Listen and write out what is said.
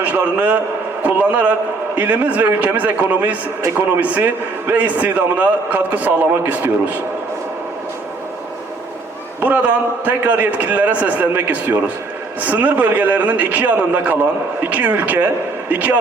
Avantajlarını kullanarak ilimiz ve ülkemiz ekonomisi ve istihdamına katkı sağlamak istiyoruz. Buradan tekrar yetkililere seslenmek istiyoruz. Sınır bölgelerinin iki yanında kalan iki ülke, iki